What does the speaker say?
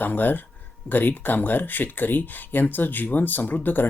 कामगार, गरीब कामगार, शेतकरी यांचं जीवन समृद्ध करण्याचं.